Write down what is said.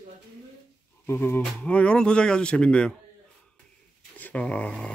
이런 도자기 아주 재밌네요. 자.